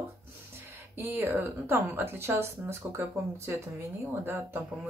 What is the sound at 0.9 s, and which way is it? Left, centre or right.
Speech, right.